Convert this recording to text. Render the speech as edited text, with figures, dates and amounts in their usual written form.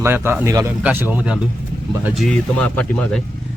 आता निघालो आम्ही, काशीगावमध्ये आलो. भाजी तर माझ्या पाठीमाग आहे.